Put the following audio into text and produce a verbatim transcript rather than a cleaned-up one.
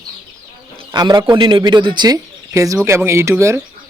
আমরা continue video দিচ্ছি Facebook এবং ইউটিউবের।